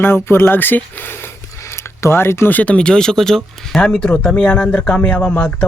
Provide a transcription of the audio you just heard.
આના ઉપર લાગશે. તો આ રીતનું છે, તમે જોઈ શકો છો. હા મિત્રો, તમે આના અંદર કામે આવવા માગતા.